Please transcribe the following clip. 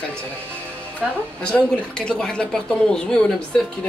Ça va؟ اش غنقول لك، لقيت لك واحد l'appartement زويونه بزاف كي.